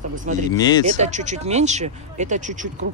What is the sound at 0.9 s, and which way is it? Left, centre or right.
Speech, centre.